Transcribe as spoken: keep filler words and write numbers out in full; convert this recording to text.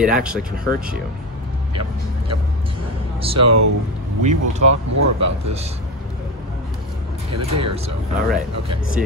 It actually can hurt you. Yep, yep. So we will talk more about this in a day or so. All right. Okay. See you.